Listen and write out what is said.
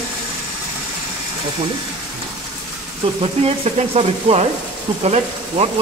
Off ಮಾಡಿ. So 38 seconds are required to collect what.